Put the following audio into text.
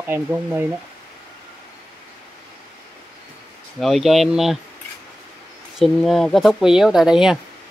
Em cũng không mi đó. Rồi cho em xin kết thúc video tại đây ha.